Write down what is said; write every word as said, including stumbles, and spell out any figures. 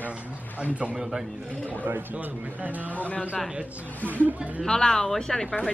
啊，你总没有带你的口袋机出门？我没有带。好啦，我下礼拜会。